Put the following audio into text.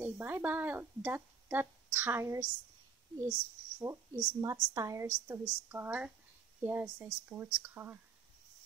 Say bye bye. That tires is Matt's tires to his car. He has a sports car.